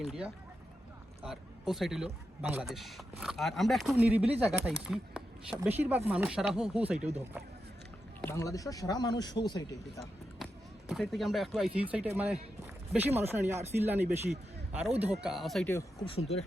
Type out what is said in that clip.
India আর ও side হইলো বাংলাদেশ। আর আমরা একটু নিরিবিলি জায়গা চাইছি, বেশিরভাগ মানুষ সারা হো সাইডেও দরকার, বাংলাদেশের সারা মানুষ হো সাইডে। এটা এই সাইড থেকে আমরা একটু আইছি, এই সাইডে মানে বেশি মানুষ নাই আর চিল্লানি বেশি। আর ও ধোকা ও সাইডে খুব সুন্দর।